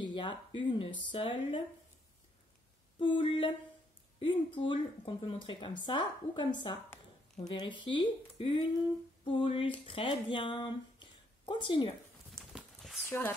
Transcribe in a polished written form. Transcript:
Il y a une seule poule. Une poule qu'on peut montrer comme ça ou comme ça. On vérifie. Une poule. Très bien. Continuons. Sur la